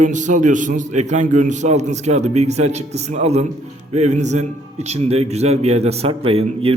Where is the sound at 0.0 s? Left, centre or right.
Right.